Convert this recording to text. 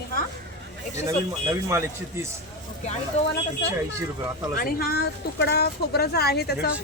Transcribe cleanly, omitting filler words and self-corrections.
हा? हे नवीन नवीन माल 130. ओके, आणि तो वाला कसा? 180 रुपये आता. आणि हा तुकडा खोबरा जो आहे त्याचा?